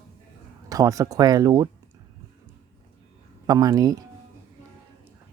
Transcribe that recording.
ถอด square root ประมาณนี้